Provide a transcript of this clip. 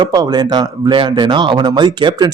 சிறப்பாக விளையாண்டேனா அவனை மாதிரி கேப்டன்.